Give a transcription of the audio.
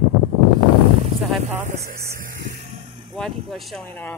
It's the hypothesis. Why people are showing off.